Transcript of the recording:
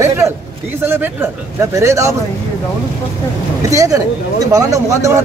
Petrol, diesel petrol. දැන් පෙරේද ආපු. ඉතින් ඒකනේ. ඉතින් බලන්න මොකද්ද.